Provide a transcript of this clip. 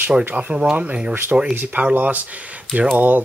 Storage optional ROM and your restore AC power loss. They're all.